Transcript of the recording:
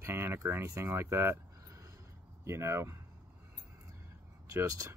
Panic or anything like that. You know, just